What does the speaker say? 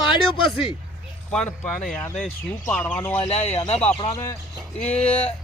પાડ્યો પછી. પણ એને શું પાડવાનું અલ્યા, એને બાપડાને એ.